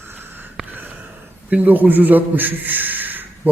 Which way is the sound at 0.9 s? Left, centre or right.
Right.